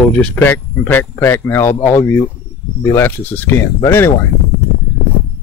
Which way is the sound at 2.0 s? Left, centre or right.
Left.